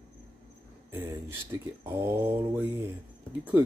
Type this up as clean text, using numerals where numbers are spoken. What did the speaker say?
And you stick it all the way in. You could